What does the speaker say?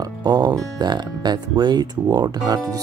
All the pathway toward heart.